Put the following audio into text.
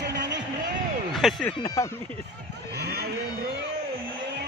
Hasil nangis. Ayo, bro.